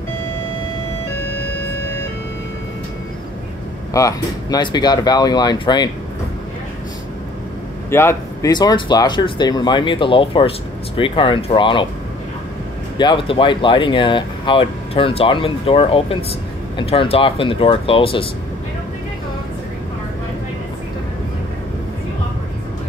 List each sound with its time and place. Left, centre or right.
3.9 s speech: centre
7.9 s speech: centre
12.9 s speech: centre